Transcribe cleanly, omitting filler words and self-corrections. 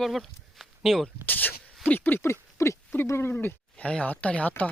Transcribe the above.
ஓடு ஓடு, நீ ஓடு. புடி புடி புடி புடி புடி புடி புடி புடி. ஏய் ஆத்தாடி ஆத்தா.